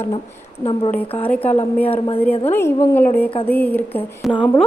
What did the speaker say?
நம்மளுடைய காரைக்கால் அம்மையார் மாதிரியே தானே இவங்களுடைய கதையும் இருக்குது. நாமளும்.